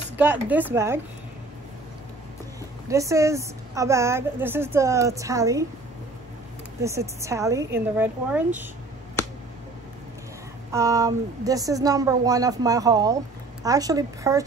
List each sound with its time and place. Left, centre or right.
0.2 s speech: centre
2.9 s a woman's voice: centre
6.8 s a woman's voice: centre
10.7 s a woman's voice: centre